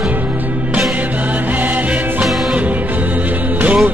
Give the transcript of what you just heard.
Never had it so good. No.